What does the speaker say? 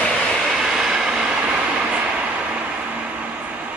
(no speech)